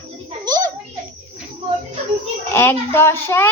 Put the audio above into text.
1 10।